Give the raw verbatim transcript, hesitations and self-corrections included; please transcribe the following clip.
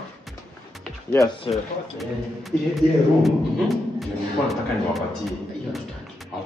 Yes. Uh, ile ile room ndio nilikuwa nataka niwapatie. Hiyo hatutaki.